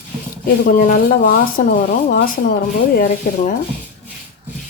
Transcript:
இது கொஞ்சம் நல்லா வாசனை வரும். வாசனை வரும்போது இறக்கிடுங்க.